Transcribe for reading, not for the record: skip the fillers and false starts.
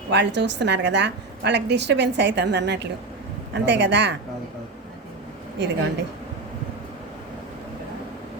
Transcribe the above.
వాళ్ళు చూస్తున్నారు కదా, వాళ్ళకి డిస్టర్బెన్స్ అవుతుంది అన్నట్లు, అంతే కదా. కాదు కాదు. ఇదిగోండి.